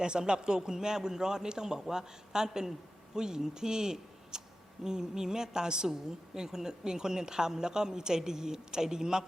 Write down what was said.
แต่สำหรับตัวคุณแม่บุญรอดนี่ต้องบอกว่าท่านเป็นผู้หญิงที่ มีเมตตาสูงเป็นคนธรรมแล้วก็มีใจดีใจดี